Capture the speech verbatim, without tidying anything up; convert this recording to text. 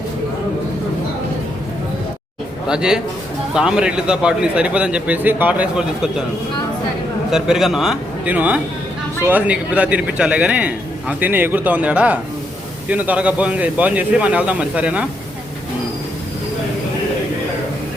రాజీ, సాంబార్ ఇడ్లీతో పాటు నీకు సరిపోదని చెప్పేసి కాట్ రైస్ కూడా తీసుకొచ్చాను. సరే, పెరుగన్నా తిను. సుహాస్ నీకు ఇప్పుడు తినిపించాలి కానీ ఆమె తిని ఎగురుతా ఉంది ఆడ. తిను త్వరగా, భోజనం భోజనం చేసి మనం వెళ్దాం మరి, సరేనా? ఉమ్.